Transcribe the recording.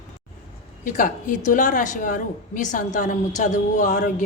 ఇక ఈ తులారాశి వారు మీ సంతానము చదువు, ఆరోగ్యం.